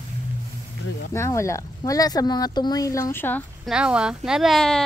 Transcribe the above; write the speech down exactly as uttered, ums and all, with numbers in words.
Na wala. Wala sa mga tumoy lang siya. Naawa. Nara.